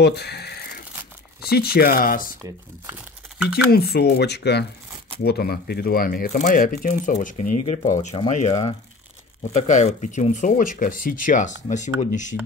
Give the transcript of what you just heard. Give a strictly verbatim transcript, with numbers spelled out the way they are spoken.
Вот. Сейчас пятиунцовочка. Вот она перед вами. Это моя пятиунцовочка, не Игорь Павлович, а моя. Вот такая вот пятиунцовочка сейчас, на сегодняшний